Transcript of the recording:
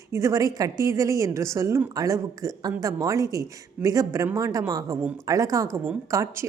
இதுவரை கட்டியதில்லை என்று சொல்லும் அளவுக்கு அந்த மாளிகை மிக பிரம்மாண்டமாகவும் அழகாகவும் காட்சி.